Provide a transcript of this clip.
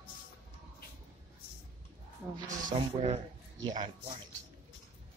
Somewhere, yeah, and white.